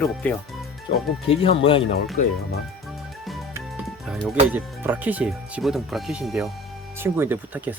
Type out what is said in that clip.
볼게요. 조금 개기한 모양이 나올 거예요, 아마. 자, 요게 이제 브라켓이에요. 집어등 브라켓인데요. 친구인데 부탁해서.